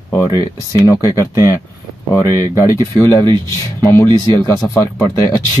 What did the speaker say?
और scene okay करते हैं। और गाड़ी की फ्यूल एवरेज मामूली सी हल्का सा फ़र्क पड़ता है, अच्छी।